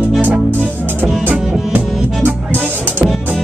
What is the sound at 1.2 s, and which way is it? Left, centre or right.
Music, right.